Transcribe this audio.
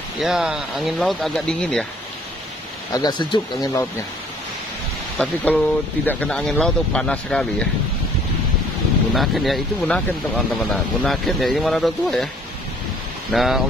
Ya, angin laut agak dingin ya. Agak sejuk angin lautnya. Tapi kalau tidak kena angin laut itu panas sekali ya. Bunaken ya, itu Bunaken teman-teman. Bunaken ya, ini Manado Tua ya. Nah,